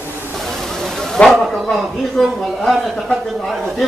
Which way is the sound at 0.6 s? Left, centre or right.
Centre.